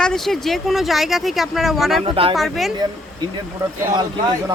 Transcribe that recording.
বাংলাদেশের যে কোনো জায়গা থেকে আপনারা অর্ডার করতে পারবেন। ইন্ডিয়ান প্রোডাক্ট মাল কিনে।